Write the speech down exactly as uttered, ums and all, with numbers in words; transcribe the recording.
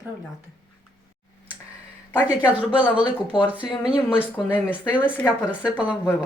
Відправляти. Так як я зробила велику порцію, мені в миску не вмістилося, я пересипала в вивар.